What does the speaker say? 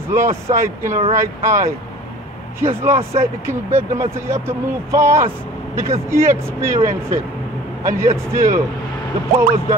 Lost sight in her right eye. She has lost sight. The king begged him and said, you have to move fast because he experienced it. And yet still, the powers that